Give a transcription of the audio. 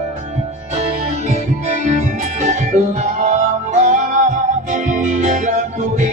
Lama.